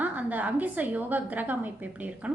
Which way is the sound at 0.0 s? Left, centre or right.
Right.